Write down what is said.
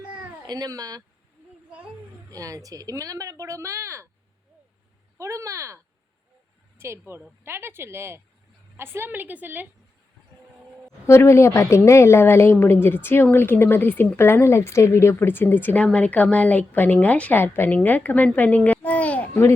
என்னம்மா? ஆ சரி, விளம்பரம் போடுவோமா? போடுமா? சரி போடும். டாட்டா சொல்லு, அஸ்ஸலாமு அலைக்கும் சொல்லு. ஒரு வழியாக பார்த்தீங்கன்னா எல்லா வேலையும் முடிஞ்சிருச்சு. உங்களுக்கு இந்த மாதிரி சிம்பிளான life style video பிடிச்சிருந்துச்சுன்னா மறக்காமல் லைக் பண்ணுங்கள், ஷேர் பண்ணுங்கள், கமெண்ட் பண்ணுங்கள்.